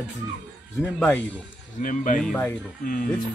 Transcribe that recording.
Zvine mubayiro. Zvine mubayiro. Mubayiro. Let's.